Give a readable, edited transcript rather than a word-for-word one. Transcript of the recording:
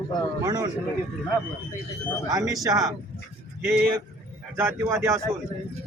म्हणून अमित शहा हे एक जातीवादी असून.